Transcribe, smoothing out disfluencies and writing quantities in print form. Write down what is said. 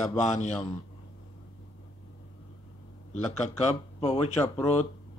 بیابان یم. لکه کب په وچه پروت.